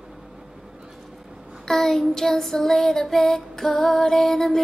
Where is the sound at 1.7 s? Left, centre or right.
Centre.